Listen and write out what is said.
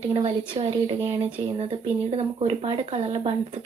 ഇങ്ങനെ വലിച്ചു വാരി ഇടുകയാണ് ചെയ്യുന്നത്. പിന്നീട് നമുക്ക് ഒരുപാട് കളറിലെ ബൺസ്.